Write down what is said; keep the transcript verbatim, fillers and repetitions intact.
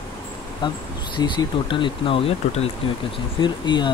अब सी सी टोटल इतना हो गया, टोटल इतनी वैकेंसी। फिर ई आर।